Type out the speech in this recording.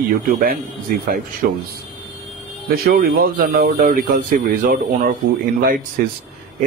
YouTube and ZEE5 shows. The show revolves around a reclusive resort owner who invites his